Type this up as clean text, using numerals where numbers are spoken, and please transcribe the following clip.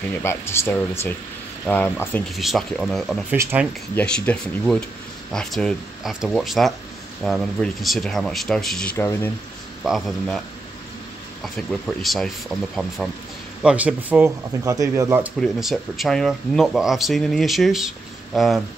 It back to sterility. I think if you stuck it on a fish tank, yes, you definitely would have to watch that and really consider how much dosage is going in. But other than that, I think we're pretty safe on the pond front. Like I said before, I think ideally I'd like to put it in a separate chamber. Not that I've seen any issues.